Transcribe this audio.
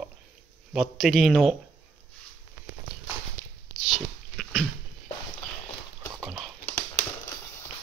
バッテリーの、かな。